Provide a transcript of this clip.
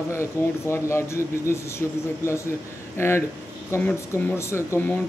Account for larger business, Shopify Plus and Commerce.